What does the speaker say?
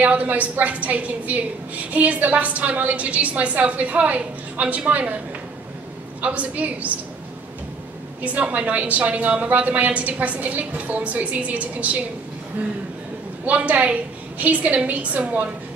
Are the most breathtaking view. Here's the last time I'll introduce myself with, "Hi, I'm Jemima. I was abused." He's not my knight in shining armour, rather my antidepressant in liquid form, so it's easier to consume. One day, he's going to meet someone.